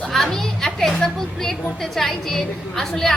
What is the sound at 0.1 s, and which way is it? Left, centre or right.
A child's voice, centre.